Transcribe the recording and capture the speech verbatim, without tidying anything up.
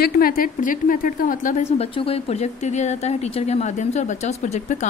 Project method, project method का मतलब है इसमें बच्चों को एक प्रोजेक्ट दे दिया जाता है टीचर के माध्यम से और बच्चा उस प्रोजेक्ट पे काम।